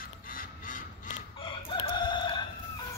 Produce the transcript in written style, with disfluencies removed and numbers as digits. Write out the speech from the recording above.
(no speech)